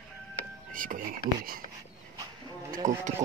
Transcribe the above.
Goyang Inggris. Tekuk.